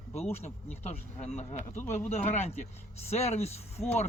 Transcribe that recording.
Беушним ніхто ж не. А тут буде гарантія. Сервіс Ford.